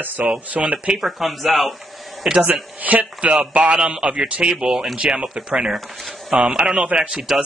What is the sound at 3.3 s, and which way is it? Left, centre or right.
Speech, right.